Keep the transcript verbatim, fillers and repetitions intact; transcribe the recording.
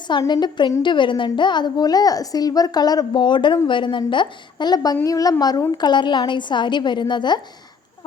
സണ്ണിന്റെ print വരുന്നുണ്ട്. അതുപോലെ silver colour ബോർഡറും വരുന്നുണ്ട്. നല്ല ഭംഗിയുള്ള മറൂൺ കളറിലാണ് ഈ സാരി വരുന്നത്.